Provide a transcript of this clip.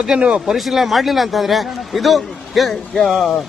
ಬಗ್ಗೆ ನೀವು ಪರಿಶೀಲನೆ ಮಾಡಲಿಲ್ಲ ಅಂತಂದ್ರೆ ಇದು.